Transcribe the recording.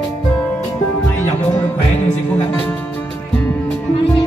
Nay giọng không được khỏe nhưng sẽ cố gắng.